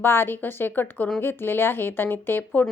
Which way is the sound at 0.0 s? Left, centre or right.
Left.